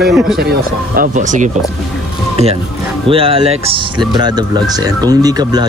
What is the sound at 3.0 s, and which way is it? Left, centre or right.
Speech, right.